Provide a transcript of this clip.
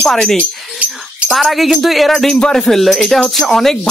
পারেনি, তার আগে কিন্তু এরা ডিম পাড়ে ফেললো। এটা হচ্ছে অনেক।